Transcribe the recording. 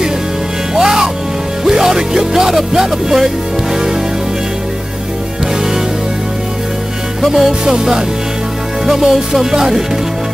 Wow, we ought to give God a better praise. Come on, somebody. Come on, somebody.